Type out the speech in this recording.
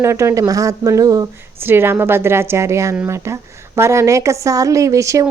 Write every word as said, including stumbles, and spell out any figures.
ఉన్నటువంటి మహాత్ములు శ్రీ రామభద్రాచార్య అన్నమాట. వారు అనేక సార్లు ఈ విషయం.